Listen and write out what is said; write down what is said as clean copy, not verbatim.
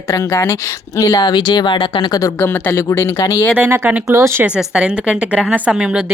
కానీ ఇలా విజయవాడ కనకదుర్గమ్మ తల్లి గుడిని కానీ ఏదైనా కానీ క్లోజ్ చేసేస్తారు. ఎందుకంటే గ్రహణ సమయంలో.